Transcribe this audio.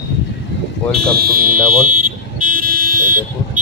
Welcome to Vrindavan. এই দেখুন।